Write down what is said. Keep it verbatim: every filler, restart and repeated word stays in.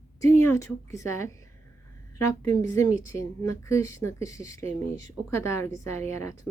Dünya çok güzel. Rabbim bizim için nakış nakış işlemiş, o kadar güzel yaratmış.